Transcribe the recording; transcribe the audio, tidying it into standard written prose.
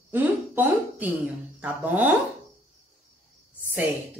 Um pontinho, tá bom? Certo.